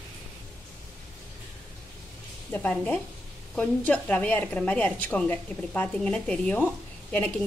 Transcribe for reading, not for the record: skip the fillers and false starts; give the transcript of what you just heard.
இதை பாருங்கள், கொஞ்சம் ரவையாக இருக்கிற மாதிரி அரைச்சிக்கோங்க. இப்படி பார்த்தீங்கன்னா தெரியும். எனக்கு.